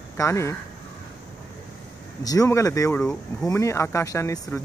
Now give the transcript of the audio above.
కానీ జీవముగల దేవుడు భూమిని ఆకాశాన్ని